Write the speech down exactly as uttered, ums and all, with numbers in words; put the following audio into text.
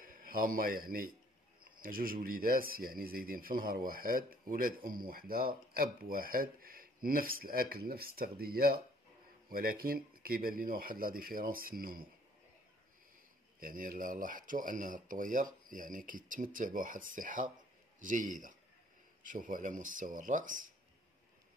هما يعني جوج وليدات يعني زايدين في نهار واحد، ولاد ام وحده، اب واحد، نفس الأكل نفس التغذية، ولكن كيبان لينا واحد la différence في النمو. يعني لاحظتوا ان الطوير يعني كيتمتع بواحد الصحة جيدة. شوفوا على مستوى الراس.